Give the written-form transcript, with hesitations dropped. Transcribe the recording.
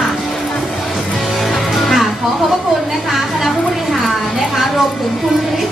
ค่ะขอขอบพระคุณนะคะคณะผู้บริหารนะคะรวมถึงคุณฤทธิ์